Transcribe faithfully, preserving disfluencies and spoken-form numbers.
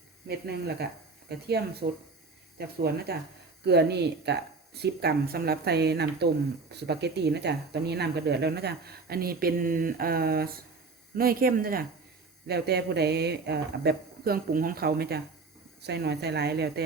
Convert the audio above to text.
เม็ดหนึ่งแล้วก็กระเทียมสด จากสวนนะจ๊ะเกลือนี่กะสิบกรัมสำหรับใส่น้ำต้มสปาเกตตีนะจ๊ะตอนนี้น้ำก็เดือดแล้วนะจ๊ะอันนี้เป็นเอ่อ เนยเข้มนะจ๊ะ แล้วแต่ผู้ใดเอ่อแบบเครื่องปรุงของเขาไหมจ๊ะใส่หน่อยใส่หลายแล้วแต่